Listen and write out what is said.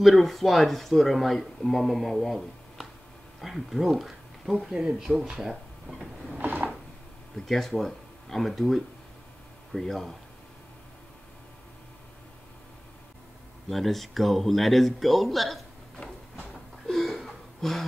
Little fly just flew out of my wallet. I'm broke. Broke than a joke, chat. But guess what? I'ma do it for y'all. Let us go. Let us go. Let us.